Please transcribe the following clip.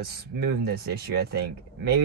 Smoothness issue, I think. Maybe.